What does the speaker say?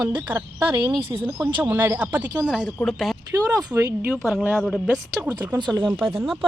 வந்து கரெக்டாக ரெய்னி சீசனுக்கு கொஞ்சம் முன்னாடி அப்போதைக்கு வந்து நான் இது கொடுப்பேன். Pure of white due பாருங்களேன், அதோட பெஸ்ட்டு கொடுத்துருக்குன்னு சொல்லுவேன்ப்பா. இது என்னப்பா?